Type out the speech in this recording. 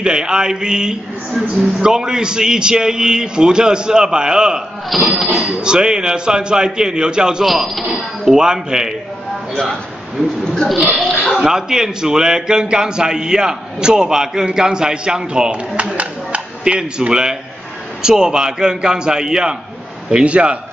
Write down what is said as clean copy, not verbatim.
等于 IV，功率是1100，伏特是220，所以呢，算出来电流叫做5安培。然后电阻呢，跟刚才一样，做法跟刚才相同。电阻呢，做法跟刚才一样。等一下。